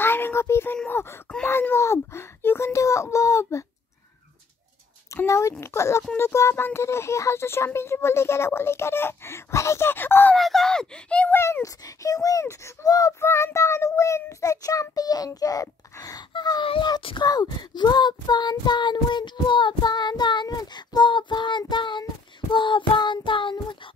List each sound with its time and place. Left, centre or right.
0.0 s a sound: left
0.8 s speech: left
5.1 s a child's voice: left
10.3 s speech: centre
11.3 s speech: left
11.6 s speech: left
12.8 s speech: left
13.2 s child singing: left